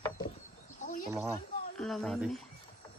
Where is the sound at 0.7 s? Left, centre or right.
Left.